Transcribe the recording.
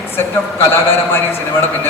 Set of കലാകാരന്മാർ ഈ സിനിമയുടെ പിന്നിൽ.